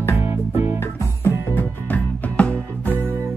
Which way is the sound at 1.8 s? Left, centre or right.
Left.